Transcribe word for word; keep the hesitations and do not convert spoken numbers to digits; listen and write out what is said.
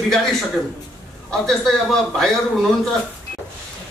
बिगारिसक्यौँ। अब त्यस्तै अब भाइहरू हुनुहुन्छ।